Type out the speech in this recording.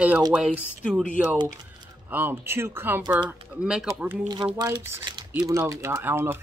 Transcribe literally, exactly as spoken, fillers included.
A O A Studio um, cucumber makeup remover wipes. Even though I don't know if